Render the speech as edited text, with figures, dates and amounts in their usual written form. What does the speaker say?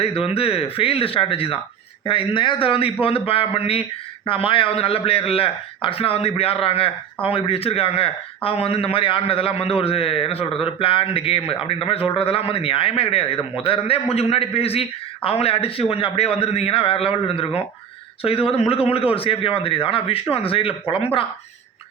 இது வந்து failed strategy தான். ஏன்னா இந்த நேரத்தில் வந்து இப்போ வந்து பண்ணி நான் மாயா வந்து நல்ல பிளேயர் இல்லை, அர்ச்சனா வந்து இப்படி ஆடுறாங்க, அவங்க இப்படி வச்சுருக்காங்க, அவங்க வந்து இந்த மாதிரி ஆடினதெல்லாம் வந்து ஒரு என்ன சொல்கிறது, ஒரு பிளான்டு கேம் அப்படின்ற மாதிரி சொல்கிறதெல்லாம் வந்து நியாயமே கிடையாது. இதை முதல் இருந்தே கொஞ்சம் முன்னாடி பேசி அவங்களே அடித்து கொஞ்சம் அப்படியே வந்திருந்தீங்கன்னா வேறு லெவலில் இருந்திருக்கும். ஸோ இது வந்து முழுக்க முழுக்க ஒரு சேஃப் கேமாக தெரியுது. ஆனால் விஷ்ணு அந்த சைடில் புலம்புறான்.